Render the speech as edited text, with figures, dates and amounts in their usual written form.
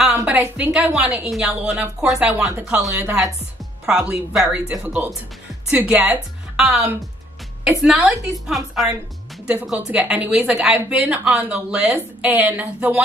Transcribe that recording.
But I think I want it in yellow, and of course I want the color that's probably very difficult to get. It's not like these pumps aren't difficult to get anyways. Like, I've been on the list, and the